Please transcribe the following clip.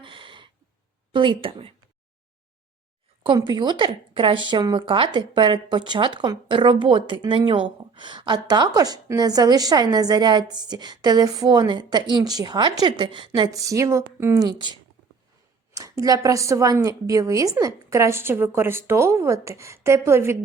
Плитами. Комп'ютер краще вмикати перед початком роботи на нього, а також не залишай на зарядці телефони та інші гаджети на цілу ніч. Для прасування білизни краще використовувати.